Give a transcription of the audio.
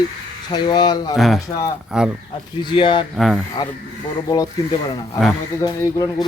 সাইওয়াল আর হাসা আর ফ্রিজিয়ান আর বড় বলদ কিনতে পারে না। আর আমরা তো ধরেন এইগুলো গরু।